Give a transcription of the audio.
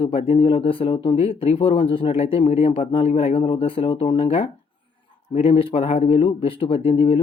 18,000 వద్ద సెలవుతుంది. 341 చూసినట్లయితే మీడియం 14,500 వద్ద సెలవుతూ ఉండగా, medium best 16,000, best 18,000.